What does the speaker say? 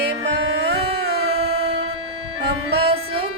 મા અંબા.